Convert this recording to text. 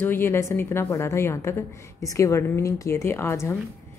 जो ये लेसन इतना पढ़ा था यहाँ तक, इसके वर्ड मीनिंग किए थे। आज हम